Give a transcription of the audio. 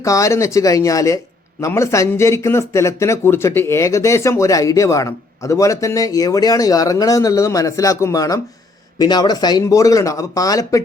കാര്യം എന്ന് വെച്ച് കഴിഞ്ഞാൽ നമ്മൾ സഞ്ചരിക്കുന്ന സ്ഥലത്തിനെ കുറിച്ചിട്ട് ഏകദേശം ഒരു ഐഡിയ വേണം. അതുപോലെ തന്നെ എവിടെയാണ് ഇറങ്ങണമെന്നുള്ളത് മനസ്സിലാക്കും വേണം. പിന്നെ അവിടെ സൈൻ ബോർഡുകളുണ്ടാവും. അപ്പോൾ പാലപ്പെട്ടി.